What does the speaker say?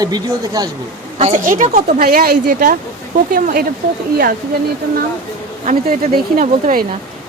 Video দেখে আসবে। আচ্ছা, এটা কত ভাইয়া? এই যেটা পোকেমন, এটা ইয়া কি জানি এটার নাম, আমি তো এটা দেখি না, বলতে পারি না।